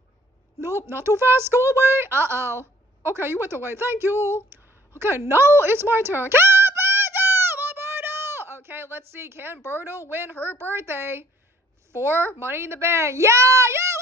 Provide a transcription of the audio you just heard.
Nope, not too fast. Go away. Uh-oh. Okay, you went away. Thank you. Okay, now it's my turn. Can Birdo! My Birdo! Okay, let's see. Can Birdo win her birthday for Money in the Bank? Yeah,